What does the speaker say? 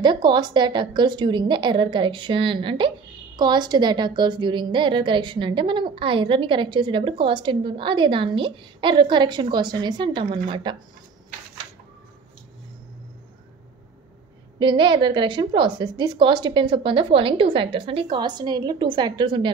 The cost that occurs during the error correction. అంటే cost that occurs during the error correction అంటే మనం ఆ ఎర్రర్ని correct చేసేటప్పుడు cost ఎంత ఉందో అదే దాన్ని error correction cost అనేసి అంటాం అనమాట. During the error correction process, this cost depends upon the following two factors. అంటే కాస్ట్ అనేది టూ ఫ్యాక్టర్స్ ఉంటాయి.